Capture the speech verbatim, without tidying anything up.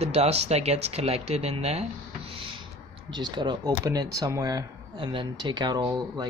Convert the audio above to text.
The dust that gets collected in there, you just gotta open it somewhere and then take out all like.